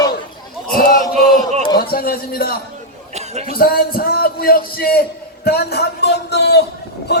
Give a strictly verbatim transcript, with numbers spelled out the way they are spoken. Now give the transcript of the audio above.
사구 마찬가지입니다. 부산 사구 역시 단 한 번도.